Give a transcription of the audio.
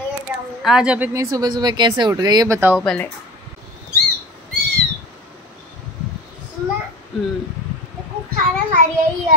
आज आप इतनी सुबह सुबह कैसे उठ गए, ये बताओ पहले। खाना खा रही है।